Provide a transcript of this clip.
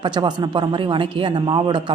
பச்சை வாசனை போகிற மாதிரி வணக்கி அந்த மாவோட.